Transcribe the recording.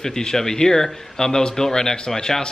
50 Chevy here that was built right next to my chassis.